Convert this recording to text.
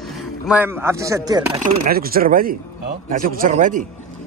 المهم عرفتي اش دير؟ نعطيك تجرب هادي، نعطيك تجرب هادي.